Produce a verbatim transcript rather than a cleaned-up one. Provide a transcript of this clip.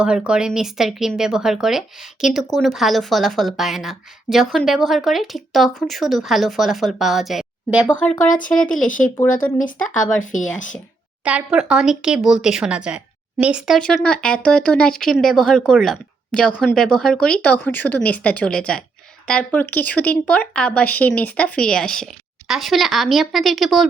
করে, মেস্তার ক্রিম ব্যবহার করে, কিন্তু কোনো ভালো ফলাফল পায় না। যখন ব্যবহার করে ঠিক তখন শুধু ভালো ফলাফল পাওয়া যায়। ব্যবহার করা ছেড়ে দিলে সেই পুরাতন মেস্তা আবার ফিরে আসে। তারপর অনেককেই বলতে শোনা যায়, মেস্তার জন্য এত এত নাইট ক্রিম ব্যবহার করলাম, যখন ব্যবহার করি তখন শুধু মেস্তা চলে যায়, তারপর কিছুদিন পর আবার সেই মেস্তা ফিরে আসে। আসলে আমি আপনাদেরকে বলবো।